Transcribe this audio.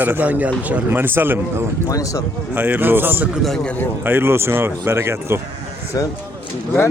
Manisa'dan gelmiş abi. Manisalı mı? Manisa. Hayırlı olsun. Sandıklı'dan geliyor. Hayırlı olsun abi. Bereketli olsun. Sen.